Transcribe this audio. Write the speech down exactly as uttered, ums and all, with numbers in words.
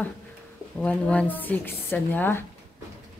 One one six ania.